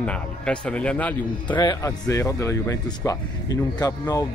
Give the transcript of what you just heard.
Resta negli annali un 3-0 della Juventus qua, in un Camp Nou.